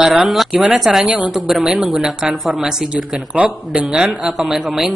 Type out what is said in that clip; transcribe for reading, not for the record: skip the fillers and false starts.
Gimana caranya untuk bermain menggunakan formasi Jurgen Klopp dengan pemain-pemain